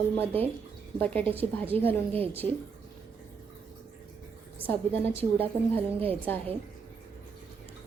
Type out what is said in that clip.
बाउलमध्ये बटाट्याची भाजी घालून घ्यायची. साबुदाणा चिवडा पण घालून घ्यायचा आहे.